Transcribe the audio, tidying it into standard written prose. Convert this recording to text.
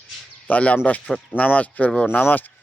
তাহলে আমরা নামাজ পড়ব। নামাজ।